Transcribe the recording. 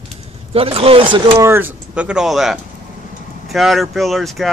Gotta close the doors. Look at all that. Caterpillars,